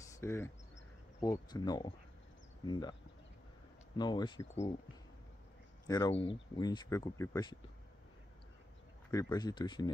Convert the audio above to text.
6, 8, 9. Da. 9 și cu... Erau 11 cu pripășitul. Pripășitul și.